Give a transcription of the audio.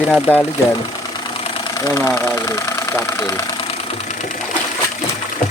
Dinadali dyan. Ayan mga ka-agri, cocktail.